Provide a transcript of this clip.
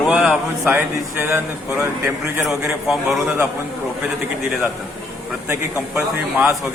सर्व आपण side distance, temperature वगैरे फॉर्म भरूनच आपण रोपवेचं तिकीट दिले जातं. प्रत्येकी कंपल्सरी मास्क वगैरे.